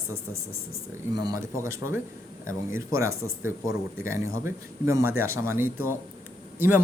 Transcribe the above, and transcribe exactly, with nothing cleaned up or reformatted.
আস্তে আস্তে আস্তে আস্তে আস্তে ইমাম মাহদী প্রকাশ পাবে এবং এরপরে আস্তে আস্তে পরবর্তী কাহিনী হবে। ইমাম মাহদী আসা মানেই তো ইমাম।